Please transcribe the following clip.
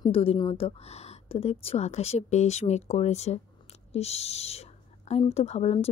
দুদিন মতো। তো দেখছো আকাশে বেশ মেঘ করেছে। ইস, আমি তো ভাবলাম যে।